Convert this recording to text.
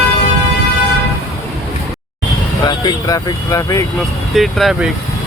Traffic, traffic, traffic, नुसती traffic.